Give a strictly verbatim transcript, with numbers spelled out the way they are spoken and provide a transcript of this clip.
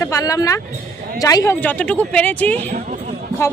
পারলাম না। যাই হোক, যতটুকু পেরেছি। খবর।